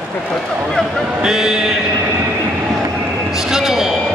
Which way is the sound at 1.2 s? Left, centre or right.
Centre.